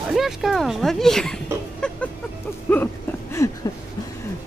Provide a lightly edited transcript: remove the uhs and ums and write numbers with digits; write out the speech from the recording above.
Олежка, лови!